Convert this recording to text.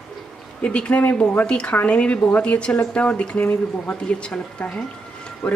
ये दिखने में बहुत ही, खाने में भी बहुत ही अच्छा लगता है और दिखने में भी बहुत ही अच्छा लगता है। और